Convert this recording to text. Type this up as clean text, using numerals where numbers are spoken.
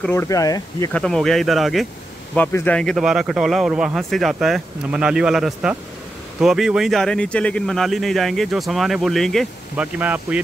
Road पे आया है, ये ख़त्म हो गया, इधर आगे वापस जाएंगे दोबारा कटौला और वहाँ से जाता है मनाली वाला रास्ता। तो अभी वहीं जा रहे हैं नीचे, लेकिन मनाली नहीं जाएंगे, जो सामान है वो लेंगे। बाकी मैं आपको ये